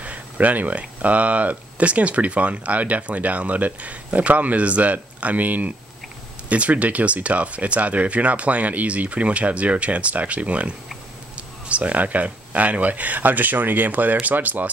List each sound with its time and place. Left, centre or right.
0.0 s speech: right
11.7 s speech: right